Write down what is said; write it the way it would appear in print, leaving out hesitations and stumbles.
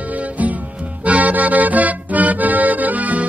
(no speech)